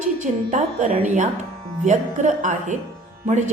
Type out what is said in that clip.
चिंता करण्यात व्यग्र आहे. म्हणजे.